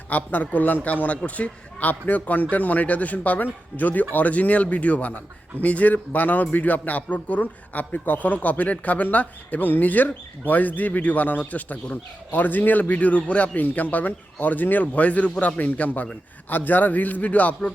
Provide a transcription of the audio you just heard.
আপনার কল্যাণ কামনা করছি। আপনিও কন্টেন্ট মনিটাইজেশন পাবেন যদি অরিজিনাল ভিডিও বানান। নিজের বানানো ভিডিও আপনি আপলোড করুন, আপনি কখনও কপিরাইট খাবেন না এবং নিজের ভয়েস দিয়ে ভিডিও বানানোর চেষ্টা করুন। অরিজিনাল ভিডিওর উপরে আপনি ইনকাম পাবেন, অরিজিনাল ভয়েসের উপরে আপনি ইনকাম পাবেন। আর যারা reels video upload